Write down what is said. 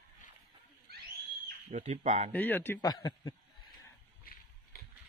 Ya dipan. Iya, dipan.